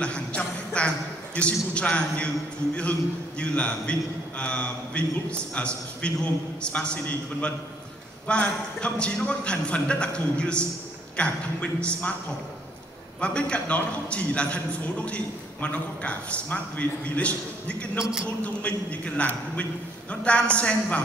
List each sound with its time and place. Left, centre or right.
0.0 s a man's voice: centre
13.2 s a man's voice: centre